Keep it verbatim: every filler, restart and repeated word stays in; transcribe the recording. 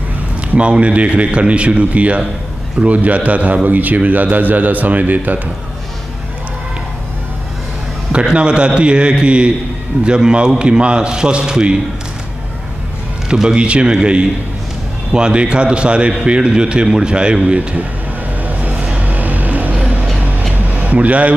माऊ ने देख रेख करनी शुरू किया, रोज़ जाता था बगीचे में, ज़्यादा से ज़्यादा समय देता था। घटना बताती है कि जब माऊ की माँ स्वस्थ हुई तो बगीचे में गई, वहाँ देखा तो सारे पेड़ जो थे मुरझाए हुए थे। मुरझाए।